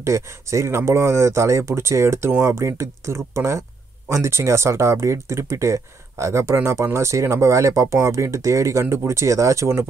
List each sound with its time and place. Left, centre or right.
0.0 s speech: right